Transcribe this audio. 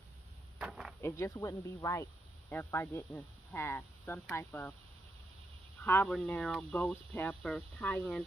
It just wouldn't be right if I didn't have some type of habanero, ghost pepper, cayenne.